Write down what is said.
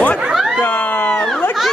What the? Look.